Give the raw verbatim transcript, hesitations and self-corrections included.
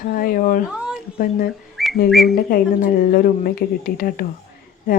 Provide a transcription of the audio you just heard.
Hi all. അപ്പം ഇന്ന് മിലുവിന്റെ കയ്യിൽ നിന്ന് നല്ലൊരു ഉമ്മയൊക്കെ കിട്ടിയിട്ടാട്ടോ.